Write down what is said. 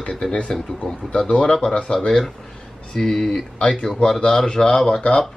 Que tenés en tu computadora para saber si hay que guardar ya backup.